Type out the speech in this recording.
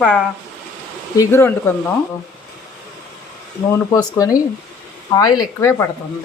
ఇగురు వండుకుందాం. నూనె పోసుకొని ఆయిల్ ఎక్కువే పడుతుంది.